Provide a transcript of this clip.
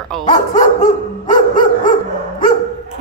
Old.